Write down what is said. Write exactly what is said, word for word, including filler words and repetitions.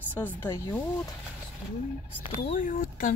Создают, строят. Там.